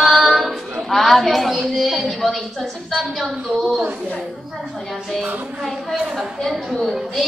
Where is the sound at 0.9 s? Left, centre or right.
Centre.